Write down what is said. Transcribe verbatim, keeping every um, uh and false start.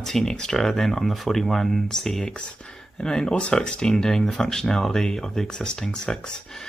ten extra than on the forty-one C X, and then also extending the functionality of the existing six.